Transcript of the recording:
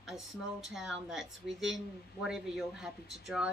A small town that's within whatever you're happy to drive.